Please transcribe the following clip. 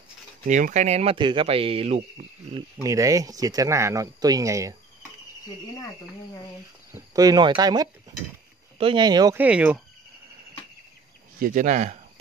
นี่มันใครแน่นมาถือกับไอ้ลูกนี่ได้ เขียดจะหน้าเนาะ ตัวใหญ่ เขียดอีหน้าตัวใหญ่ ๆ ตัวน้อยตายหมด ตัวใหญ่นี่โอเคอยู่ เขียดจะหน้า